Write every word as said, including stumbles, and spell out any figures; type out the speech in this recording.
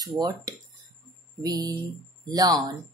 What we learn.